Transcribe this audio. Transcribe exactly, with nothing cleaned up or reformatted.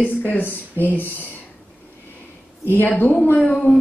Спесь. И я думаю,